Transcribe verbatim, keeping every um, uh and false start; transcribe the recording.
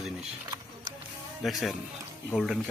জিনিস দেখছেন, গোল্ডেন।